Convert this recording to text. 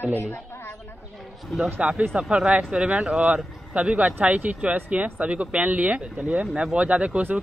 ले लीजिए। दोस्त काफ़ी सफल रहा एक्सपेरिमेंट और सभी को अच्छा ही चीज़ चॉइस किए, सभी को पेन लिए। चलिए मैं बहुत ज़्यादा खुश हूँ।